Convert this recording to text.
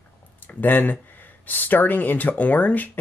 Then starting into orange.